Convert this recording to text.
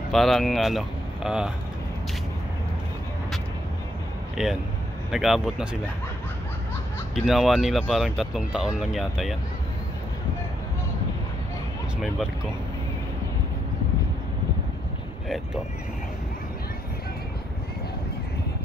Parang ano, ayan, nag-abot na sila. Ginawa nila parang 3 taon lang yata yan. Tapos may barko. Eto.